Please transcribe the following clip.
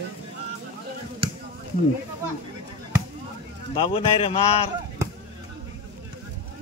ବାବୁ ନାଇଁ ରେ ମାର।